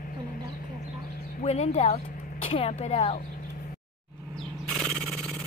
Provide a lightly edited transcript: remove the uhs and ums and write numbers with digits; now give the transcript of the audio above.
When in doubt, camp it out. When in doubt, camp it out.